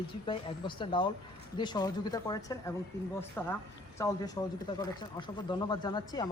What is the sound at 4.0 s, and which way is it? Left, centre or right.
Speech, centre.